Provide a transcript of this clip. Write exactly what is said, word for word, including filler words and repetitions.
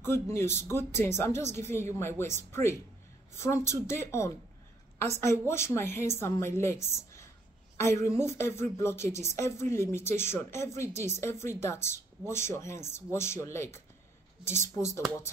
Good news, good things. I'm just giving you my words. Pray. From today on, as I wash my hands and my legs, I remove every blockages, every limitation, every this, every that. Wash your hands, wash your leg, dispose the water.